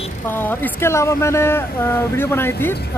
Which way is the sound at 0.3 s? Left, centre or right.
Centre.